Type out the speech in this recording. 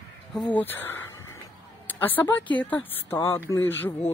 Вот. А собаки — это стадные животные.